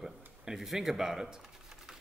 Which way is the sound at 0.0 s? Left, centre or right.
Centre.